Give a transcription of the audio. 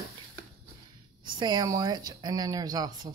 Sandwich, and then there's also